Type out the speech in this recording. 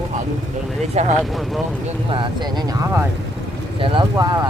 Thuận, đường này đi xe hơi cũng được luôn, nhưng mà xe nhỏ nhỏ thôi, xe lớn quá là.